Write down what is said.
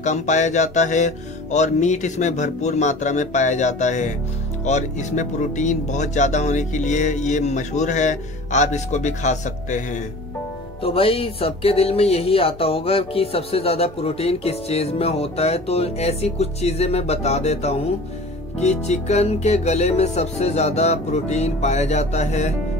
कम पाया जाता है और मीट इसमें भरपूर मात्रा में पाया जाता है और इसमें प्रोटीन बहुत ज़्यादा होने के लिए ये मशहूर है। आप इसको भी खा सकते हैं। तो भाई सबके दिल में यही आता होगा कि सबसे ज़्यादा प्रोटीन किस चीज़ में होता है, तो ऐसी कुछ चीज़ें मैं बता देता हूँ कि चिकन के गले में सबसे ज़्यादा प्रोटीन पाया जाता है।